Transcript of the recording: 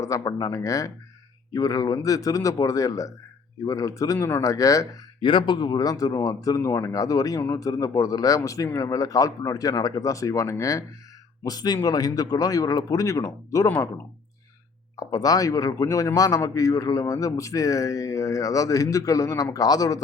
தான் பண்ணானுங்க. இவர்கள் வந்து திருந்த போகிறதே இல்லை. இவர்கள் திருந்தணுன்னாக்க இறப்புக்கு பிறகு தான் திருந்துவானுங்க. அது வரையும் இன்னும் திருந்த போகிறதில்ல. முஸ்லீம்கள் மேலே காழ்ப்புணர்ச்சியாக நடக்கத்தான் செய்வானுங்க. முஸ்லீம்களும் இந்துக்களும் இவர்களை புரிஞ்சுக்கணும், தூரமாக்கணும். அப்போ தான் இவர்கள் கொஞ்சம் கொஞ்சமாக நமக்கு இவர்கள் வந்து முஸ்லீம், அதாவது இந்துக்கள் வந்து நமக்கு ஆதரவு.